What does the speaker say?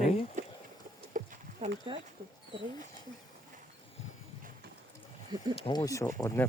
Там 5, тут 3 ще. Ось одне.